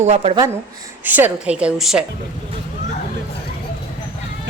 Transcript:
ભૂવા પડવાનું શરૂ થઈ ગયું છે.